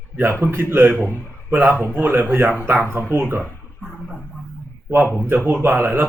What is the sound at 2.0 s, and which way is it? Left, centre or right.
Speech, right.